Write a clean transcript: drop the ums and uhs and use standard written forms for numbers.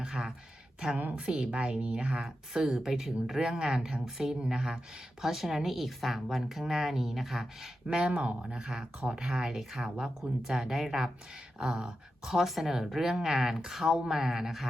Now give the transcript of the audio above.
นะคะทั้ง 4 ใบนี้นะคะ สื่อไปถึงเรื่องงานทั้งสิ้นนะคะ เพราะฉะนั้นในอีก 3 วันข้างหน้านี้นะคะ แม่หมอนะคะ ขอทายเลยค่ะว่าคุณจะได้รับ ข้อเสนอเรื่องงานเข้ามานะคะ